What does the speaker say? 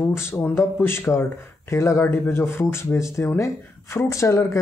Fruits on the push cart, ठेला गाड़ी पे जो फ्रूट्स बेचते हैं उन्हें फ्रूट सेलर।